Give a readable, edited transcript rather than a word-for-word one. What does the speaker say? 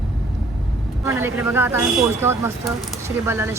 म्हणाले इकडे बघा, आता आम्ही पोहोचलो आहोत मस्त श्री बल्लाळेश्वर.